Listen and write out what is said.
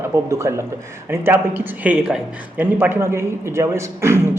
आपोआप दुखायला लागतं आणि त्यापैकीच हे एक आहे. यांनी पाठीमागेही ज्यावेळेस.